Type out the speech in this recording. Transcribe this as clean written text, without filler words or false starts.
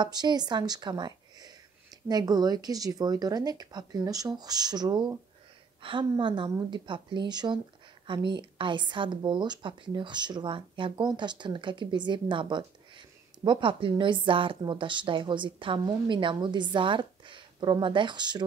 Вообще сангш камай. Ина гулое ки живой дорад, не ки паплиношон хушрӯ, ҳама намуди паплиншон ҳами айсад болош паплинои хушрӯванд. Ягонташ тунукаки безеб набуд. Бо паплинои зард мода шудаи ҳозир тамоми намуди зард баромадаи хушрӯ.